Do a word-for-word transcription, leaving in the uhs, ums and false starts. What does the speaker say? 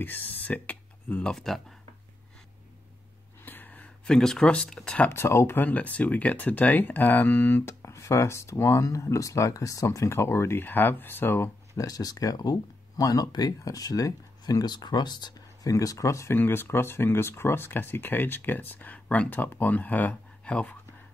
Sick. Love that. Fingers crossed, tap to open. Let's see what we get today. And first one looks like it's something I already have. So let's just get, oh, might not be actually. Fingers crossed, fingers crossed, fingers crossed, fingers crossed. Cassie Cage gets ranked up on her health.